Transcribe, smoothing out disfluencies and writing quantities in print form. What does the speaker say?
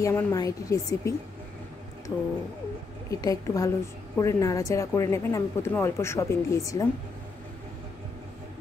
আমার মায়েরই রেসিপি। তো এটা একটু ভালো করে নাড়াচাড়া করে নেবেন। আমি প্রথমে অল্প সয়াবিন দিয়েছিলাম।